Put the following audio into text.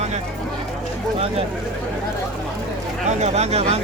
வாங்க வாங்க வாங்க வாங்க.